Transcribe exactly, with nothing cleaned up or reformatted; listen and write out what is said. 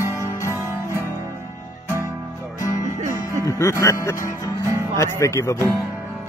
Sorry. That's forgivable.